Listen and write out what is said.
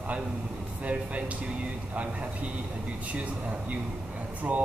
I'm very thank you. I'm happy you choose, you draw.